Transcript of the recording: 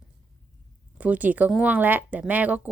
ฟูจิก็ง่วงแล้ว แต่แม่ก็กลัว